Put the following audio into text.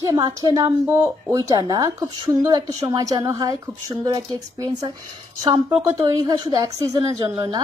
মাঠে নামবো ওইটা না, খুব সুন্দর একটা সময় যেন হয়, খুব সুন্দর একটা এক্সপিরিয়েন্স হয়, সম্পর্ক তৈরি হয় শুধু এক সিজনের জন্য না।